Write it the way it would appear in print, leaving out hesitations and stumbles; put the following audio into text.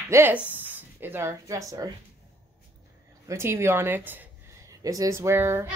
This is our dresser. The TV on it. This is where